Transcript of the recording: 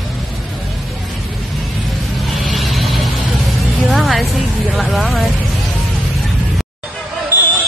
Gila gak sih? Gila banget.